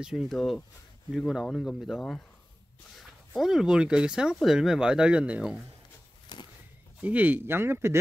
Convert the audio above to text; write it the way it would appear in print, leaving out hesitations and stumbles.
순이 더 밀고 나오는 겁니다. 오늘 보니까 이게 생각보다 열매 많이 달렸네요. 이게 양옆에.